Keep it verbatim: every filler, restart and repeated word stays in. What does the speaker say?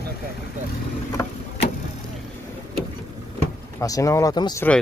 Mashina holatimiz chiroyli.